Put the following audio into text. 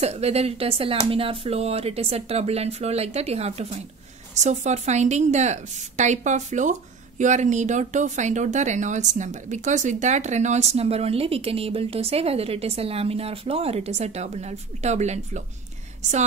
Whether it is a laminar flow or it is a turbulent flow, like that you have to find. So for finding the type of flow, you are needed to find out the Reynolds number, because with that Reynolds number only we can able to say whether it is a laminar flow or it is a turbulent flow. So